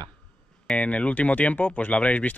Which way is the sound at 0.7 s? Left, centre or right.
Left.